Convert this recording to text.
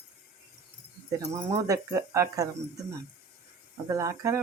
ಇತ್ತೆ ನಮ್ಮ ಮೋದಕ್ ಆಕಾರ ಮಂತ್ ಮೊದಲ ಆಕಾರ.